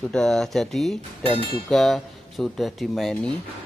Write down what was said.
Sudah jadi dan juga sudah dimaini.